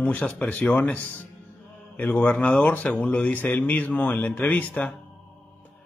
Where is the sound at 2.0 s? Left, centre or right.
Centre.